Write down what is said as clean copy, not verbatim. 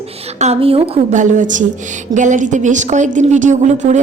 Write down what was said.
আমিও খুব ভালো আছি। গ্যালারিতে বেশ কয়েকদিন ভিডিওগুলো পড়ে।